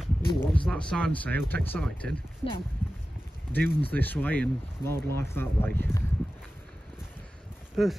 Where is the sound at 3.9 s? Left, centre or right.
Centre.